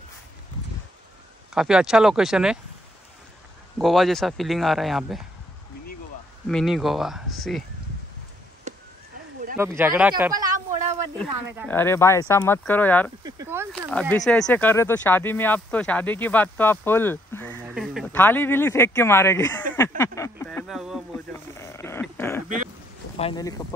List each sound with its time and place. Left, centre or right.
1.5 s speech: centre
3.7 s speech: centre
6.4 s speech: centre
8.7 s chop: centre
9.6 s speech: centre
11.4 s speech: centre
11.7 s speech: centre
13.2 s speech: centre
20.0 s a sound: centre
23.1 s speech: centre